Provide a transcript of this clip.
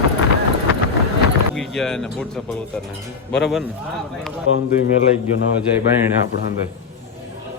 ઉગી ગયા એને બૂટ ચપ્પલ ઉતાર નાખી, બરાબર ને? મેલાઈ ગયો ને હવે જાય બાયણે આપણે અંદર.